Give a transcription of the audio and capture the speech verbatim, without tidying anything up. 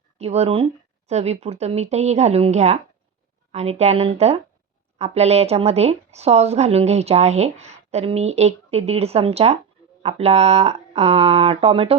की वरून चवीपुरतं मीठही घालून घ्या आणि त्यानंतर आपल्याला याच्यामध्ये सॉस घालून घ्यायचा आहे. तर मी एक ते दीड चमचा आपला टॉमॅटो.